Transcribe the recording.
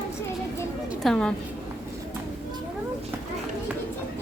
Şöyle gelip Tamam.